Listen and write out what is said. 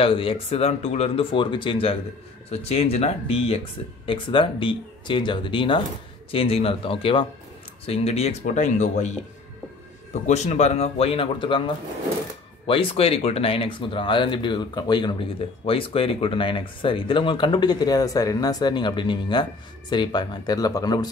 ஆகுது. எக்ஸ் தான் 2லேருந்து 4க்கு சேஞ்ச் ஆகுது. ஸோ சேஞ்சுனா டிஎக்ஸ், எக்ஸ் தான் டி சேஞ்ச் ஆகுது, டினா சேஞ்சிங்னு அர்த்தம். ஓகேவா? ஸோ இங்கே டிஎக்ஸ் போட்டால் இங்கே ஒய். இப்போ கொஷின் பாருங்கள், ஒய் என்ன கொடுத்துருக்காங்க? Y square equal to 9x கொடுத்துருக்காங்க. அதை வந்து எப்படி Y கண்டுபிடிக்குது? Y square equal to 9x. Sir இதில் உங்களுக்கு கண்டுபிடிக்க தெரியாதா சார்? என்ன சார் நீங்கள் அப்படின்னுவீங்க. சரிப்பா நான் தெரிலப்பா, கண்டுபிடிச்சி.